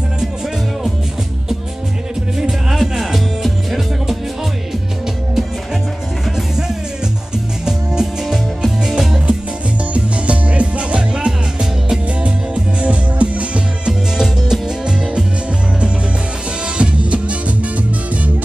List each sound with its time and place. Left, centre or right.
2.3 s music: centre
7.6 s music: centre
9.9 s music: right
14.1 s music: centre
16.7 s music: right